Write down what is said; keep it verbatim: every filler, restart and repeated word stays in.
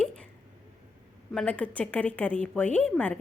మనకు చక్కెర కరిగిపోయి మరగ.